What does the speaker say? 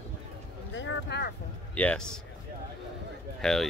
They are powerful. Yes. Hell yeah.